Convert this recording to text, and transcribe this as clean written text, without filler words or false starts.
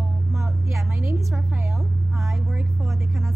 My name is Rafael. I work for the Canas.